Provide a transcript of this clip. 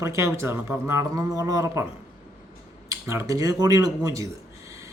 പ്രഖ്യാപിച്ചതാണ്. അപ്പം നടന്നെന്നുള്ള ഉറപ്പാണ്. നടക്കുകയും ചെയ്ത് കോടികൾ പോവുകയും ചെയ്ത്.